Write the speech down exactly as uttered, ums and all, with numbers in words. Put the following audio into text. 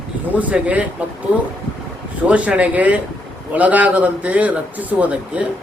ಹಿಂಸೆಗೆ ಮತ್ತು ಶೋಷಣೆಗೆ ಒಳಗಾಗದಂತೆ ರಕ್ಷಿಸುವುದಕ್ಕೆ.